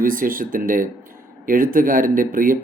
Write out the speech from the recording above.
സുവിശേഷത്തിന്റെ എഴുത്തുകാരന്റെ പ്രിയപ്പെട്ട.